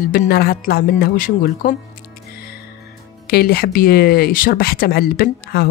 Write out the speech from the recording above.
البنه راها تطلع منه، واش نقول لكم، كاين اللي يحب يشرب حتى مع اللبن. ها.